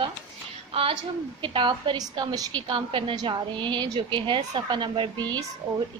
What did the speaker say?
आज हम किताब पर इसका मश्की काम करना जा रहे हैं, जो कि है सफ़ा नंबर 20 और।